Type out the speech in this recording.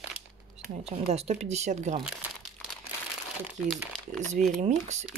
Знаете, да, 150 грамм. Такие звери микс.